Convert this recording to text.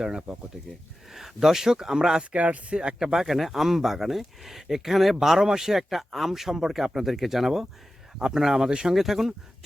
পক্ষ থেকে। দর্শক, আমরা আজকে আসছি একটা বাগানে, আম বাগানে। এখানে 12 মাসে একটা আম সম্পর্কে আপনাদেরকে জানাবো। আপনারা আমাদের সঙ্গে থাকুন।